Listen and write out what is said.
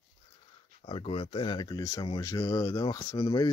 القويطين الكليسه موجودة، ما خص ما.